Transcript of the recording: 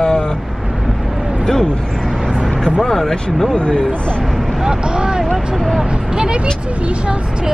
Dude, come on, I should know this. Oh, I watch it a lot. Can I be TV shows too?